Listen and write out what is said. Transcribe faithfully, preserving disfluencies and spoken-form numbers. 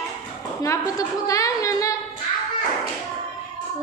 Ngapa tepuk tangan, Nak?